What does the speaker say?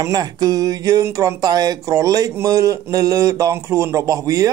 ណាស់ គឺយើងគ្រាន់តែក្រឡេកមើលនៅលើដងខ្លួនរបស់វា។